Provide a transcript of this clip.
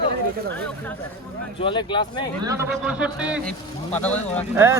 জলে গ্লাস নেই।